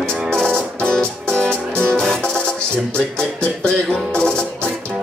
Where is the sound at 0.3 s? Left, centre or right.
Centre.